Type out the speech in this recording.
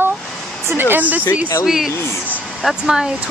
It's an Embassy Suites. That's my